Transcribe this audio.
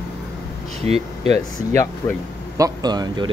7月11号，瑞芳9点。